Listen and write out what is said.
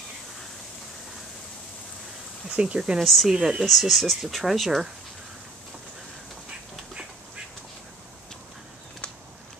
I think you're going to see that it's just a treasure.